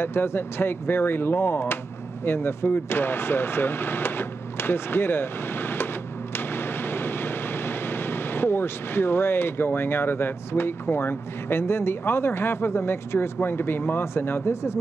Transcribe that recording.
That doesn't take very long in the food processor. Just get a coarse puree going out of that sweet corn. And then the other half of the mixture is going to be masa. Now this is